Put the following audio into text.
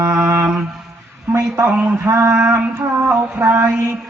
ม ไม่ต้องถามเท้าใคร